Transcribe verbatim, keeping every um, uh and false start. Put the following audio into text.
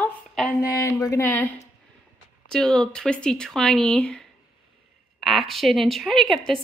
And then we're gonna do a little twisty twiny action and try to get this.